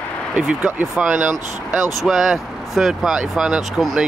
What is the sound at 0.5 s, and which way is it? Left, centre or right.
Speech, right.